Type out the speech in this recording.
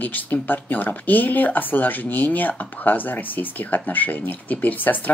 Партнером или осложнение абхазо-российских отношений. Теперь вся страна